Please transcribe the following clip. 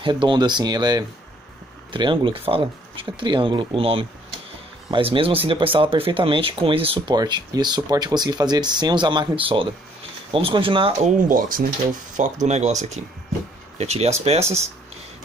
Redonda assim, ela é triângulo que fala? Acho que é triângulo o nome. Mas mesmo assim deu para instalar perfeitamente com esse suporte. E esse suporte eu consegui fazer sem usar máquina de solda. Vamos continuar o unboxing, né? Que é o foco do negócio aqui. Já tirei as peças.